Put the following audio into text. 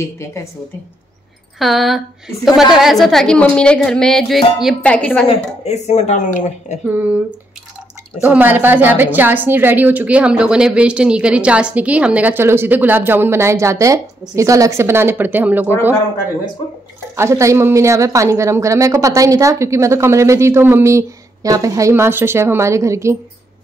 देखते हैं कैसे होते हैं। हाँ, तो मतलब ऐसा था कि मम्मी ने घर में जो एक ये पैकेट वाले इसी में डालूंगी मैं। तो हमारे पास यहाँ पे चाशनी रेडी हो चुकी है। हम लोगों ने वेस्ट नहीं करी चाशनी की, हमने कहा चलो उसी से गुलाब जामुन बनाए जाते हैं, ये तो अलग से बनाने पड़ते हैं हम लोगों को। गर्म करेंगे इसको। अच्छा ताई मम्मी ने यहाँ पे पानी गर्म करा, मेरे को पता ही नहीं था क्योंकि मैं तो कमरे में थी, तो मम्मी यहाँ पे है ही मास्टर शेफ हमारे घर की।